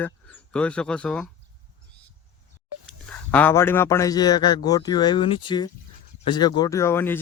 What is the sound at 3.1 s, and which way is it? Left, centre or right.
A man's voice, centre.